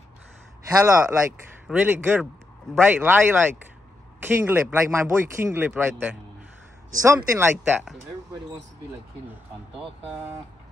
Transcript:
Hella, like, really good bright light, like King Lip, like my boy King Lip right there. Something like that. So everybody wants to be like King Lip. Pantoja.